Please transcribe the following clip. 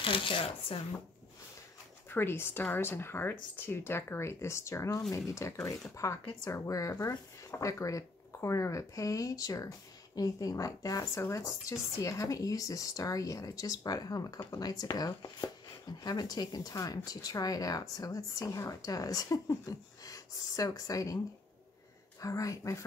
Punch out some pretty stars and hearts to decorate this journal, maybe decorate the pockets or wherever, decorate a corner of a page or anything like that. So let's just see. I haven't used this star yet. I just brought it home a couple nights ago and haven't taken time to try it out. So let's see how it does. So exciting. All right, my